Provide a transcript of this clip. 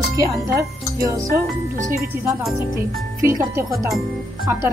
उसके अंदर जो है सो दूसरी भी चीज़ें डाल सकते, फिल करते वक्त आप।